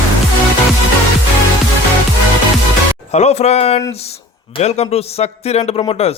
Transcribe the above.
Hello friends, welcome to Sakthi Land Promoters.